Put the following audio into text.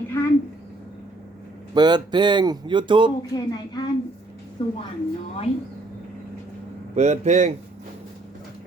ท่าน เปิดเพลง YouTube โอเคนายท่าน สว่างน้อย เปิดเพลง